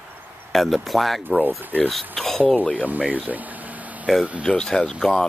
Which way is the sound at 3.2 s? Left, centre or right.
Right.